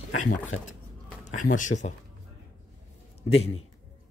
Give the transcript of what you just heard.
أحمر خد، أحمر شفا، دهني.